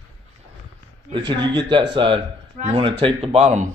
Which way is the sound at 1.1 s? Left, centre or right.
Centre.